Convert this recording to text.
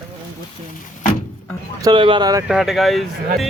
চলো এবার আর একটা হাটে গাইজ।